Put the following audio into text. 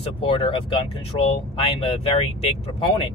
Supporter of gun control. I am a very big proponent.